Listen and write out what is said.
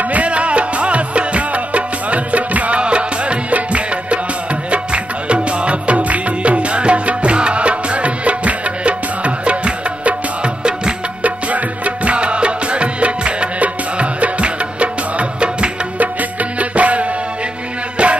मेरा आसरा। सर झुका कर ये कहता है अल्ताफ भी, सर झुका कर ये कहता है अल्ताफ भी, सर झुका कर ये कहता है अल्ताफ भी। एक नजर, एक नजर।